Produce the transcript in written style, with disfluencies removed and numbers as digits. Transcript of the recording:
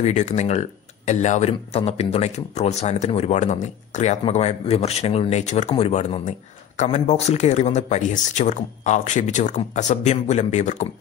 വീഡിയോയ്ക്ക് നിങ്ങൾ എല്ലാവരും തന്ന പിന്തുണയ്ക്കും പ്രോത്സാഹനത്തിനും ഒരുപാട് നന്ദി. ക്രിയാത്മകമായ വിമർശനങ്ങൾ ഉന്നയിച്ചവർക്കും ഒരുപാട് നന്ദി. കമന്റ് ബോക്സിൽ കയറി വന്ന് പരിഹസിച്ചവർക്കും ആക്ഷേപിച്ചവർക്കും അസഭ്യം പുലമ്പിയവർക്കും.